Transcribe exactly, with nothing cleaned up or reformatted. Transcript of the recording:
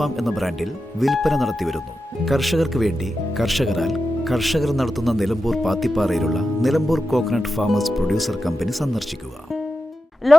എന്ന ബ്രാൻഡിൽ വിൽപ്പന നടത്തിവരുന്നു. കർഷകർക്ക് വേണ്ടി കർഷകരാൽ കർഷകർ നടത്തുന്ന Nilambur പാത്തിപ്പാറയിലുള്ള Nilambur coconut farmers producer company സന്ദർശിക്കുക.